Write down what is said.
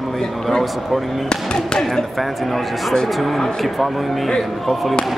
You know, they're always supporting me, and the fans, you know, just stay tuned and keep following me, and hopefully one